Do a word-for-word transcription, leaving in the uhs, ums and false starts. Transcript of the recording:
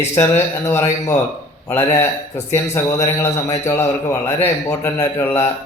Easter എന്ന് പറയുമ്പോൾ വളരെ ക്രിസ്ത്യൻ സഹോദരങ്ങളെ സംബന്ധിച്ചോളം അവർക്ക് വളരെ ഇമ്പോർട്ടന്റ് ആയിട്ടുള്ള.